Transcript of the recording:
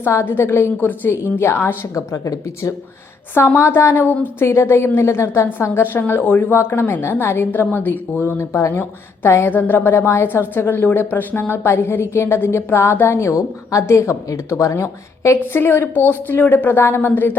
സാധ്യതകളെയും കുറിച്ച് ഇന്ത്യ ആശങ്ക പ്രകടിപ്പിച്ചു. സമാധാനവും സ്ഥിരതയും നിലനിർത്താൻ സംഘർഷങ്ങൾ ഒഴിവാക്കണമെന്ന് നരേന്ദ്രമോദി ഊന്നിപ്പറഞ്ഞു. നയതന്ത്രപരമായ ചർച്ചകളിലൂടെ പ്രശ്നങ്ങൾ പരിഹരിക്കേണ്ടതിന്റെ പ്രാധാന്യവും അദ്ദേഹം എടുത്തുപറഞ്ഞു. എക്സിലെ ഒരു പോസ്റ്റിലൂടെ പ്രധാനമന്ത്രി.